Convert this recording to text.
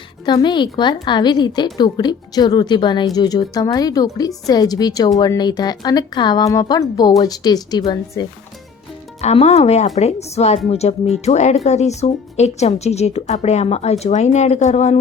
તમે એકવાર આવી રીતે ઢોકળી જરૂરથી બનાવી જોજો. તમારી ઢોકળી સહેજ બી ચવડ નહીં થાય અને ખાવામાં પણ બહુ જ ટેસ્ટી બનશે. આમાં હવે આપણે સ્વાદ મુજબ મીઠું એડ કરીશું. 1 ચમચી જેટલું આપણે આમાં અજવાઈન એડ કરવાનું.